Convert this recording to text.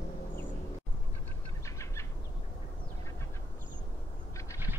(no speech)